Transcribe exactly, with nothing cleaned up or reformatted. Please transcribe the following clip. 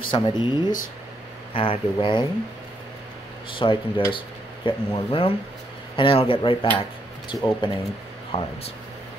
Some of these out of the way so I can just get more room, and then I'll get right back to opening cards.